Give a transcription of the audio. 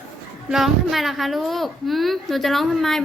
ร้องทำไมล่ะคะลูกหนูจะร้องทำไม?